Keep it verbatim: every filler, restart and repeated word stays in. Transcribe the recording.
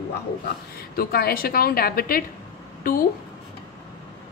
हुआ होगा। तो cash account debited to।